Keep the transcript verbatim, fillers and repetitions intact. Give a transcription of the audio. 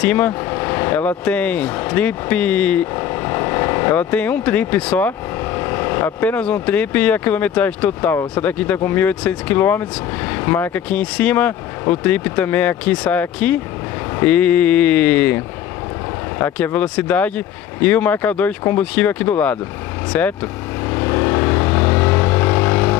Cima. Ela tem trip, ela tem um trip só, apenas um trip e a quilometragem total. Essa daqui tá com mil e oitocentos quilômetros, marca aqui em cima, o trip também aqui sai aqui, e aqui a velocidade e o marcador de combustível aqui do lado, certo?